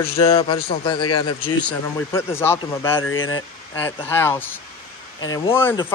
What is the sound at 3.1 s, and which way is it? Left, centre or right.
Speech, left.